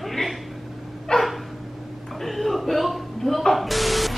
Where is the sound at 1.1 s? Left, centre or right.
Left.